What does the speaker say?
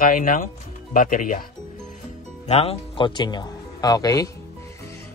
Kain ng baterya ng kotse nyo. Okay?